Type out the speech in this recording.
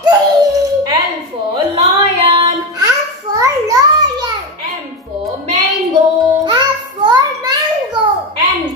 L for lion. L for lion. M for mango. M for mango. N.